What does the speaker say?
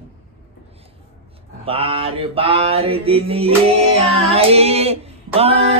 बार बार दिन ये आए, बार.